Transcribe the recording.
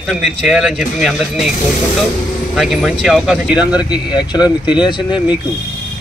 మీరు చేయాలని చెప్పి మీ అందరినీ కోరుకుంటూ నాకు ఈ మంచి అవకాశం మీరందరికీ యాక్చువల్గా మీకు తెలియాల్సిందే మీకు.